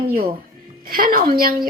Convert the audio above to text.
อยู่ ขนมยังอยู่